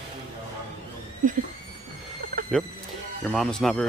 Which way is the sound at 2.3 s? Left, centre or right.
Right.